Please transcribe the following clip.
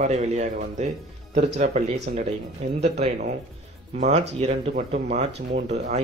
வழியாக வந்து திருச்சிராப்பள்ளியை சென்றடையும். இந்த ட்ரெயினும் மார்ச் 2 மற்றும் மார்ச் 3.